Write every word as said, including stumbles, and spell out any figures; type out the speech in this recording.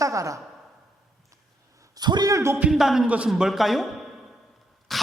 가라. 소리를 높인다는 것은 뭘까요?